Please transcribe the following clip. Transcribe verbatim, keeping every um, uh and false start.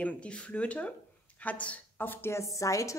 Die Flöte hat auf der Seite